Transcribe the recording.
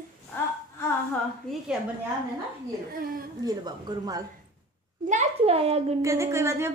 हाँ, ये क्या बनियान है ना, ये लो बाबू को रुमाल। लाचू आया गुन्नू। कहते कोई बात नहीं।